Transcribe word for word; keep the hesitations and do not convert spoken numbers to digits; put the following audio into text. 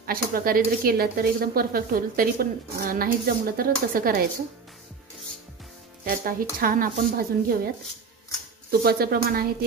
अशा प्रकारे जर केलं तर एकदम परफेक्ट होईल, तरी पण नाही जमलं तर तसं करायचं. त्यात ही छान आपण भाजून घेऊयात. तुपाचं प्रमाण आहे ते.